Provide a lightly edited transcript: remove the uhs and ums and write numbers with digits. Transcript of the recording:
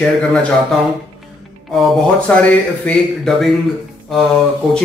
Share करना चाहता हूँ। बहुत सारे fake dubbing coaching.